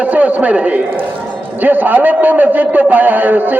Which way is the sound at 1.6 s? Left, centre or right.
Right.